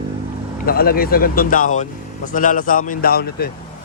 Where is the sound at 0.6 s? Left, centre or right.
Left.